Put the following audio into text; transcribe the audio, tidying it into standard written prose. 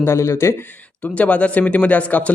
आलेले होते. तुमच्या बाजार समितीमध्ये आज कापसाला.